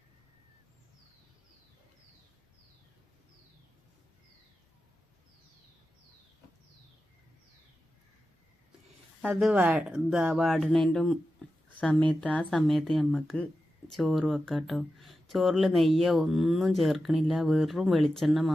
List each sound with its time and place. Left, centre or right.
9.2 s speech: centre